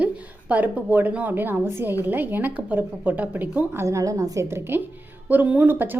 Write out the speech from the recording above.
பருப்பு போடணும் அப்படின்னு அவசியம் இல்லை. எனக்கு பருப்பு போட்டால் பிடிக்கும், அதனால நான் சேர்த்துருக்கேன். ஒரு 3 பச்சை.